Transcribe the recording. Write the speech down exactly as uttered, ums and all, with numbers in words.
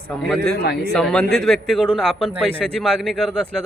संबंधित संबंधित व्यक्तीकडून आपण पैशाची मागणी करत असल्याचा.